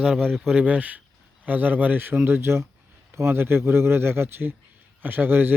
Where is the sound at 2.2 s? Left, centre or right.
Right.